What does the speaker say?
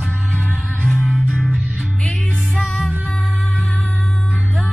Di sana.